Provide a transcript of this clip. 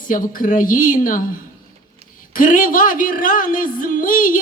Вкраїна, криваві рани змиє.